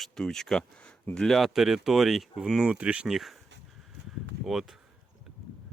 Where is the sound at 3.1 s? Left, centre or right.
Centre.